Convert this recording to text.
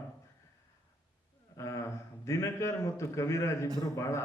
ದಿನಕರ್ ಮತ್ತು ಕವಿರಾಜ್ ಇಬ್ಬರು ಭಾಳ.